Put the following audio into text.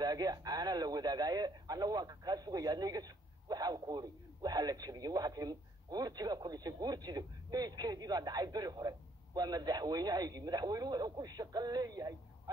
Wadaage caana la wadaagaaye, anna waan kaa sugaya, adna iga sug. Waxaan ku iri waxaa la jabiyey, waxaa tiri guurti baa kordhisay, guurtidu dhaydkeedii baa dhacay beri hore. Waa madaxweynahaygii, madaxweynuhu wuxuu ku shaqo leeyahay.